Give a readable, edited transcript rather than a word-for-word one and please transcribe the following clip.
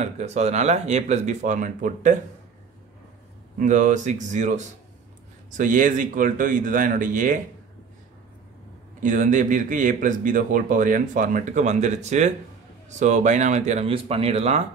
இருக்குது. ஸோ அதனால் ஏ plus B format போட்டு இங்கே 6 zeros. So A is equal to இதுதான் என்னோட ஏ. இது வந்து எப்படி இருக்குது? A plus B the whole power n ஃபார்மேட்டுக்கு வந்துடுச்சு. So binomial theorem use பண்ணிடலாம்.